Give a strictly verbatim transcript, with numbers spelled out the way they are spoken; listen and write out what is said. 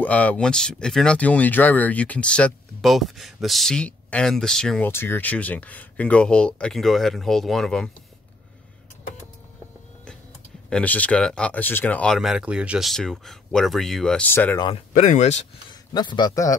Uh, once, if you're not the only driver, you can set both the seat and the steering wheel to your choosing. I can go hold. I can go ahead and hold one of them, and it's just gonna, uh, it's just gonna automatically adjust to whatever you, uh, set it on. But anyways, enough about that.